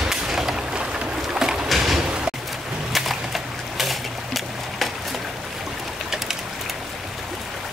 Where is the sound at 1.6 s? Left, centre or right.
Centre.